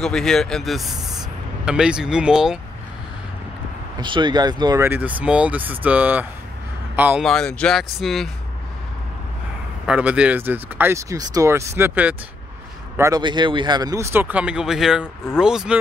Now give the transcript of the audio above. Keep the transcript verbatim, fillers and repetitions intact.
Over here in this amazing new mall. I'm sure you guys know already this mall. This is the Aisle nine in Jackson. Right over there is the ice cream store, Snippet. Right over here we have a new store coming over here, Rosemary.